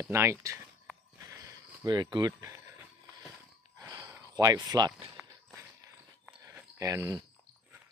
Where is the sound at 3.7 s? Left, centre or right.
Right.